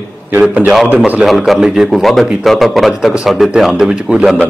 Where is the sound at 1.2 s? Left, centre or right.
Centre.